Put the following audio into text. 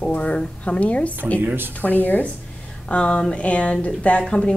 For how many years? 20 years. 20 years. And that company